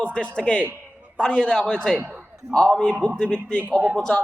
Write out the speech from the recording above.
দেশ থেকে তাড়িয়ে দেওয়া হয়েছে। আওয়ামী বুদ্ধিবৃত্তিক অপপ্রচার।